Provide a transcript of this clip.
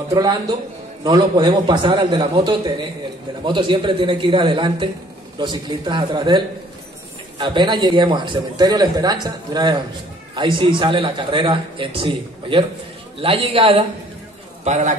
Controlando, no lo podemos pasar al de la moto, el de la moto siempre tiene que ir adelante, los ciclistas atrás de él. Apenas lleguemos al cementerio de la Esperanza, de una vez, ahí sí sale la carrera en sí, ¿oyeron? La llegada para la